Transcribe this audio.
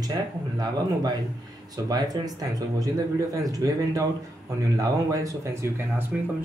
Check on Lava Mobile. So bye friends, thanks for watching the video friends. Do you have any doubt on your Lava Mobile? So friends, you can ask me in comment.